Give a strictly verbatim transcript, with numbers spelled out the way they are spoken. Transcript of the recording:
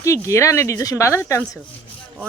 কি গেরানে ডিজসিম বাজারে টানছো।